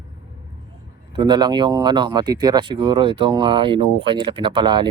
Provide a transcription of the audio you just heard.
Ito na lang yung ano, matitira siguro itong inuukay nila, pinapalalim.